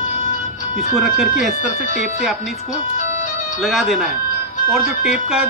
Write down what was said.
इसको रख करके इस तरह से टेप से आपने इसको लगा देना है। और जो टेप का